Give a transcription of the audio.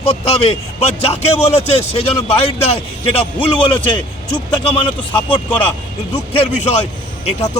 করতে হবে, বা যাকে বলেছে সে যেন বাইট দেয় যেটা ভুল বলেছে। চুপ থাকা মানে তো সাপোর্ট করা। কিন্তু দুঃখের বিষয়, এটা তো।